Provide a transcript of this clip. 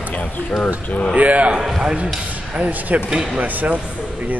Against her too. Yeah, I just kept beating myself against.